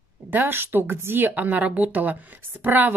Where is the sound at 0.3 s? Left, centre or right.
Right.